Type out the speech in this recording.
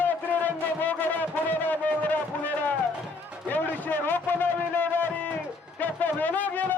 श्रीरंग मोगरा फुलोरा, मोगरा फुलोरा, एवढीशे रोप लाविले नारी, त्याचा वेलो गेला.